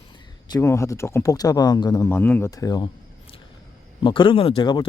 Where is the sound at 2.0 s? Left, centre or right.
Left.